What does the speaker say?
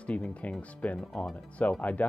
Stephen King spin on it. So I definitely